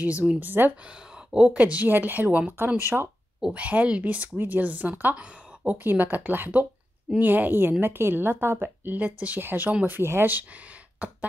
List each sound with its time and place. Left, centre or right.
0.0 s speech: centre
0.8 s speech: centre; by 3.1 s right
3.5 s speech: centre
5.9 s speech: right
8.8 s speech: right
11.0 s a sound: centre